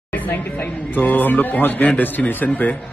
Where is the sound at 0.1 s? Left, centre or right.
Left.